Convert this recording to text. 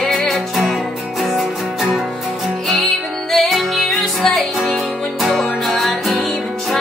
Tracks. Even then you slay me when you're not even trying.